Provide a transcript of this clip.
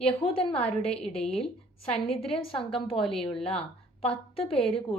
യഹൂദന്മാരുടെ ഇടയിൽ സന്നിദ്രം സംഘം പോലെയുള്ള 10 പേര്.